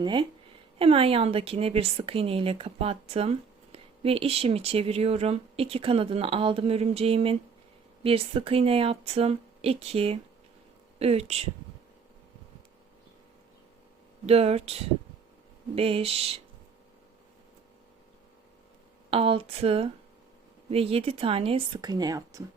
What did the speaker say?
Hemen yandakine bir sık iğne ile kapattım ve işimi çeviriyorum. İki kanadını aldım örümceğimin. Bir sık iğne yaptım. 2, 3, 4, 5, 6 ve 7 tane sık iğne yaptım.